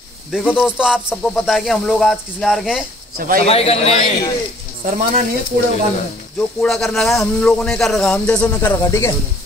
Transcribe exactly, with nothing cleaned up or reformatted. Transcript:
देखो दोस्तों, आप सबको पता है कि हम लोग आज किस लिए आ रखे हैं? सफाई करने। शर्माना नहीं है कूड़े उठाने, जो कूड़ा करना है हम लोगों ने कर रखा, हम जैसों ने कर रखा, ठीक है।